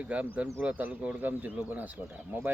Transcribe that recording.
ગામ ધનપુરા, તાલુકો વડગામ, જિલ્લો બનાસકાંઠા. મોબાઈલ.